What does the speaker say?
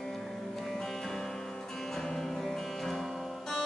(no speech)